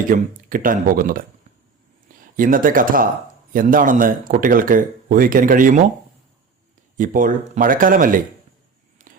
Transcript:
കിട്ടാൻ പോകുന്നത്. ഇന്നത്തെ കഥ എന്താണെന്ന് കുട്ടികൾക്ക് ഊഹിക്കാൻ കഴിയുമോ? ഇപ്പോൾ മഴക്കാലമല്ലേ?